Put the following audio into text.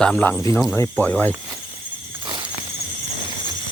สามหลังพี่น้องเอ้ย ปล่อยไว้